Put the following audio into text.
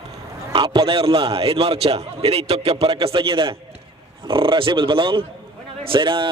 A ponerla en marcha. Viene y toca para Castañeda. Recibe el balón. Será.